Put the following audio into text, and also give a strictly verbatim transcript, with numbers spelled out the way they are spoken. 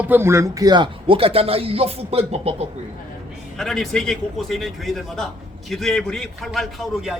Ƒe mlɔenu kea wo katã na yɔ fũ kple gbɔgbɔ kɔkɔe. 하나님, 세계 곳곳에 있는 교회들마다 기도의 불이 활활 타오르게 하여.